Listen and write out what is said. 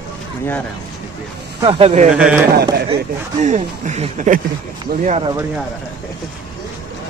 बढ़िया आ रहा है। अरे बढ़िया आ रहा है, बढ़िया आ रहा है।